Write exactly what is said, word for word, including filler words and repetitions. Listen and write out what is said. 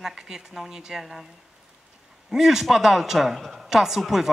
Na kwietną niedzielę. Milcz, padalcze, czas upływa.